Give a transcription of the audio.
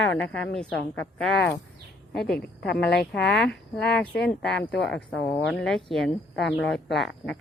นะคะ มี2กับ9ให้เด็กๆทำอะไรคะ ลากเส้นตามตัวอักษรและเขียนตามรอยประนะ